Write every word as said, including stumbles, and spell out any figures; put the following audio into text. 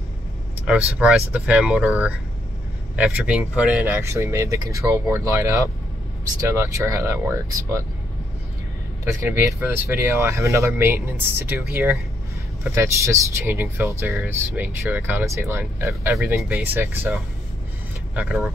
I was surprised that the fan motor, after being put in, actually made the control board light up. Still not sure how that works, but that's gonna be it for this video. I have another maintenance to do here, but that's just changing filters, making sure the condensate line, everything basic, so not gonna